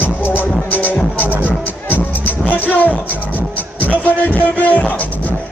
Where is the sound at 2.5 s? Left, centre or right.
Left.